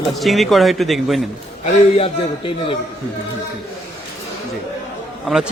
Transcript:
চিংড়ি কড়া একটু দেখুন, কই নেন। আরে ওই আর যাবো, ট্রেনে যাবো। জি, আমরা।